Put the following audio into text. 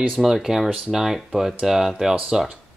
Used some other cameras tonight, but they all sucked.